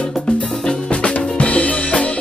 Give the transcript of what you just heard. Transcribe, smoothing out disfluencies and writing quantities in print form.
(no speech)